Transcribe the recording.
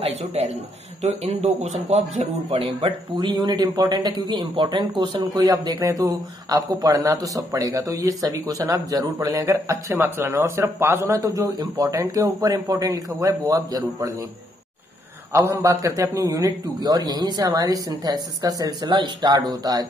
आइसोटेरिज्म। तो इन दो क्वेश्चन को आप जरूर पढ़ें, बट पूरी यूनिट इंपॉर्टेंट है क्योंकि इंपॉर्टेंट क्वेश्चन को ही आप देख रहे हैं तो आपको पढ़ना तो सब पड़ेगा। तो ये सभी क्वेश्चन आप जरूर पढ़ लें अगर अच्छे मार्क्स लाना है और सिर्फ पास होना है तो जो इंपॉर्टेंट के ऊपर इंपॉर्टेंट लिखा हुआ है वो आप जरूर पढ़ लें। अब हम बात करते हैं अपनी यूनिट 2 की, और यहीं से हमारी सिंथेसिस का सिलसिला स्टार्ट होता है।